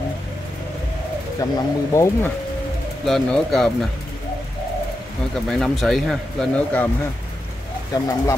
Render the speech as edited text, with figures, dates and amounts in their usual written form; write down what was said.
154 nè, lên nửa còm nè. Còm này 5 xị ha, lên nửa còm ha. 155.